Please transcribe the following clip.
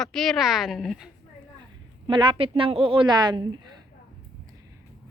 Kiran. Malapit ng uulan.